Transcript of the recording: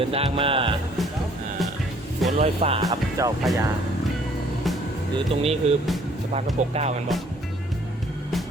ดินทางมา สวนลอยฟ้าครับเจ้าพระยา คือตรงนี้คือสะพานพระปกเกล้ามันบอก